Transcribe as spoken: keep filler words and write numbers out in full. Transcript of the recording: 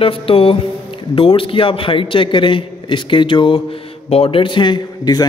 तरफ तो डोर्स की आप हाइट चेक करें, इसके जो बॉर्डर्स हैं डिज़ाइन।